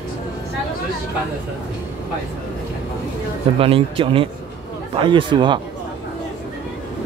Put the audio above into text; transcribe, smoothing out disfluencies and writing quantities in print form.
是一般的车子，快车。 109年8月15号。